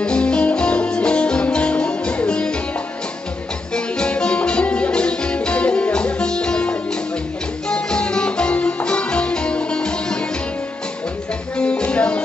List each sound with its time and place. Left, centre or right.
0.0 s music: centre
3.7 s music: centre
11.5 s music: centre